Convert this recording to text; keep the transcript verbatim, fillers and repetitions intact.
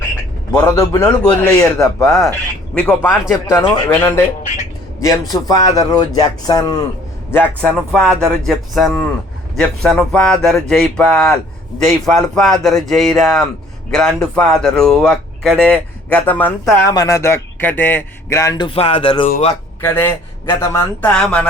బుర్ర దొబ్బిన వాళ్ళు గొర్రెలు అయ్యారు తప్ప. మీకు ఒక పాట చెప్తాను వినండి. James father Jackson, Jackson father Jepson, Jepson father Jaipal, Jaipal father Jairam, grand father ఒక్కడే, గతమంతా మనదొక్కటే. గ్రాండ్ ఫాదరు ఒక్కడే, గతమంతా మన.